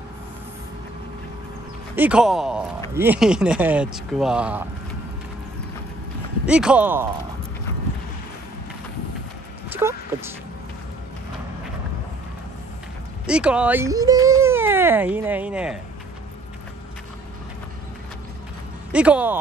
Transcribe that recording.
いこう。いいね、ちくわ。いこう。ちくわ、こっち。いこう。いいね、いいね、いいね。いこう。